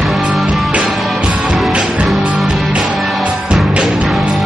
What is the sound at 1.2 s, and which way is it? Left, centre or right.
Music, centre.